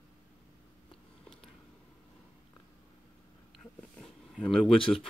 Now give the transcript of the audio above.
And which is